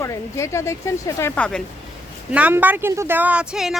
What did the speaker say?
করেন, যেটা দেখছেন সেটাই পাবেন। নাম্বার কিন্তু দেওয়া আছে, এই।